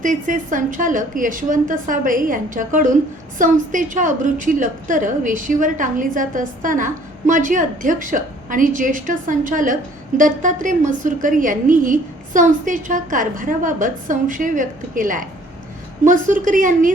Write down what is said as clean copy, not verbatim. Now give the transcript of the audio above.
संस्थेचे संचालक यशवंत साबळे यांच्याकडून संस्थेच्या अब्रूची लक्तरं वेशीवर टांगली जात असताना माजी अध्यक्ष आणि ज्येष्ठ संचालक दत्तात्रय मसूरकर यांनीही संस्थेच्या कारभाराबाबत संशय व्यक्त केला आहे. मसूरकर यांनी